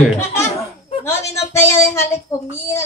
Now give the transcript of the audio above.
No, vino Pella a dejarles comida.